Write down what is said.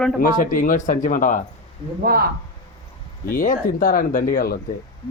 ఇంకో షర్ట్ ఇంకో సంచిమంటావా? ఏ తింటారని దండిగాళ్ళు అంతే.